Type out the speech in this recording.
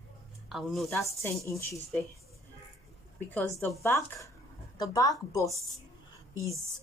I will know that's 10 inches there, because the back bust is